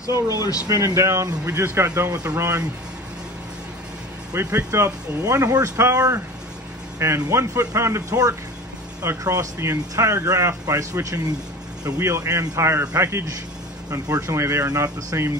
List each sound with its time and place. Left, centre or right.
0.0 s speech: left
0.7 s speech: right
4.3 s speech: right
9.2 s speech: right